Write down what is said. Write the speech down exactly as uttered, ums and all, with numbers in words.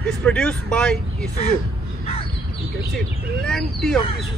It's produced by Isuzu. You can see plenty of Isuzu.